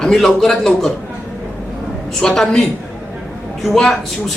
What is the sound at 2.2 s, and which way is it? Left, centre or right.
Speech, centre.